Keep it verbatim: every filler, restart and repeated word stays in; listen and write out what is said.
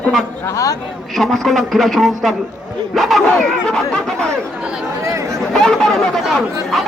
সমাজ কল্যাণ ক্রীড়া সংস্থার করতে পারে। গোল। বল।